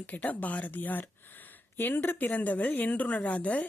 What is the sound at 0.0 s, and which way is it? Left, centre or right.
Speech, left.